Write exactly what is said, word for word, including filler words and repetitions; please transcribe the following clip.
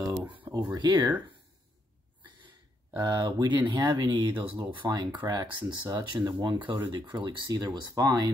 So over here, uh, we didn't have any of those little fine cracks and such, and the one coated acrylic sealer was fine.